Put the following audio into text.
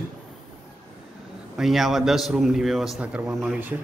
અહીંયા આવા 10 રૂમની વ્યવસ્થા કરવામાં આવી છે.